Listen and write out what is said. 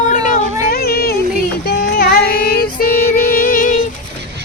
ನೋಡು ಇಲ್ಲಿದೆ ಐಸಿರಿ.